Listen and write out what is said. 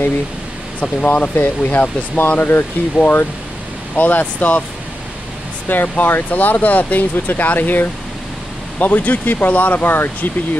Maybe something wrong with it. We have this monitor, keyboard, all that stuff, spare parts, a lot of the things we took out of here. But we do keep a lot of our GPU.